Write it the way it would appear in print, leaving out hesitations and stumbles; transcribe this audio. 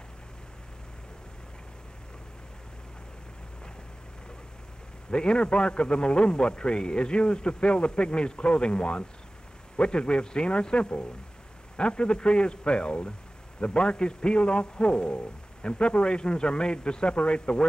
The inner bark of the Mulubwa tree is used to fill the pygmies' clothing wants, which, as we have seen, are simple. After the tree is felled, the bark is peeled off whole, and preparations are made to separate the